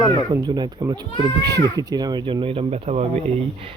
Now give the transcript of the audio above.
এখন জুনায়েদকে আমরা চুপ করে বসিয়ে রেখেছি ইরামের জন্য, এরম ব্যথা পাবে এই।